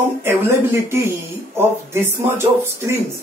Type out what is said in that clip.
Availability of this much of streams.